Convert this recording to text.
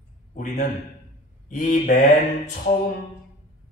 우리는 이 맨 처음.